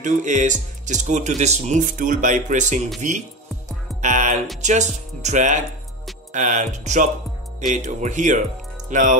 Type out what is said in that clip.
Do is just go to this move tool by pressing V and just drag and drop it over here. Now